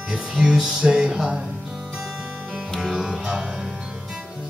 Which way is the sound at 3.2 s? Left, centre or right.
Centre.